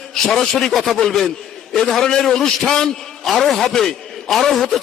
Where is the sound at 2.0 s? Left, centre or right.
Centre.